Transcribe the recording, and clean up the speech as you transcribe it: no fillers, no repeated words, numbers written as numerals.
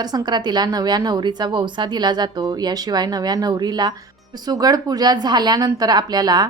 संक्रांतीला नव्या नवरीचा वौसा दिला जातो. याशिवाय नव्या नवरीला सुगड पूजा झाल्यानंतर आपल्याला.